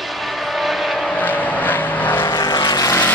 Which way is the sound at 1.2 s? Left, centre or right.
Left.